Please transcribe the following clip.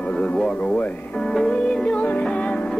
Would walk away.